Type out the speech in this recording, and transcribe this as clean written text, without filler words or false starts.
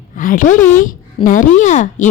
அடடே, நரியா?